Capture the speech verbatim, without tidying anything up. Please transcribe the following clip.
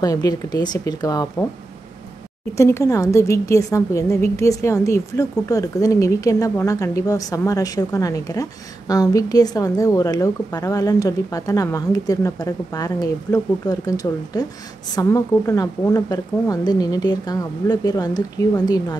எப்படி இருக்குது, டேஸ்ட் எப்படி இருக்குது பார்ப்போம். இத்தனைக்கும் நான் வந்து வீக் டேஸ் தான் போயிருந்தேன். வீக் டேஸ்லேயே வந்து இவ்வளோ கூட்டம் இருக்குது. நீங்கள் வீக்கெண்டில் போனால் கண்டிப்பாக செம்ம ரஷ் இருக்கும்னு நினைக்கிறேன். வீக் டேஸில் வந்து ஓரளவுக்கு பரவாயில்லன்னு சொல்லி பார்த்தா நான் வாங்கி திரும்பின பிறகு பாருங்கள் எவ்வளோ கூட்டம் இருக்குன்னு சொல்லிட்டு செம்ம கூட்டம். நான் போன பிறகும் வந்து நின்றுட்டே இருக்காங்க. அவ்வளோ பேர் வந்து க்யூ வந்து இன்னும்.